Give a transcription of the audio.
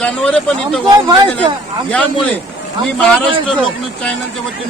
जनावरे पण इथं वाहून गेलेले आहेत. यामुळे मी महाराष्ट्र लोकन्यूज चॅनलच्या वतीने.